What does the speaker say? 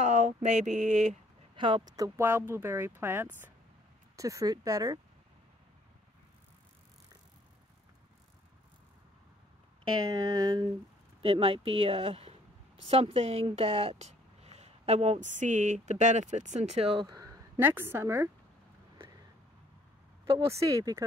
Maybe help the wild blueberry plants to fruit better. And it might be something that I won't see the benefits until next summer, but we'll see, because